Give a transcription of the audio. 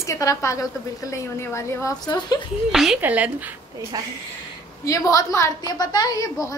इसके तरह पागल तो बिल्कुल नहीं होने वाले हो आप सब। ये गलत बात है यार। ये बहुत मारती है, पता है, ये बहुत।